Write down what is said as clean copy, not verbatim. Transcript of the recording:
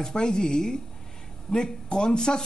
वाजपेयी जी ने कौन सा